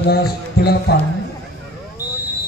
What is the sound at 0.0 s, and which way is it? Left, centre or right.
Speech, left.